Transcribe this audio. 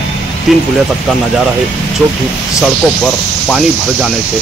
तीन पुलिया तक का नज़ारा है, जो कि सड़कों पर पानी भर जाने से।